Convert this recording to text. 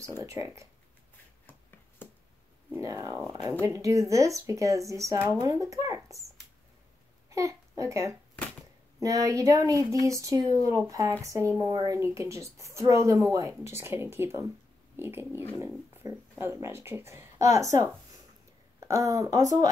Of the trick. Now, I'm going to do this because you saw one of the cards. Heh, okay. Now, you don't need these two little packs anymore, and you can just throw them away. Just kidding, keep them. You can use them for other magic tricks. Also,